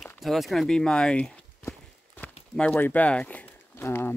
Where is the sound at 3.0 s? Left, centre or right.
Left.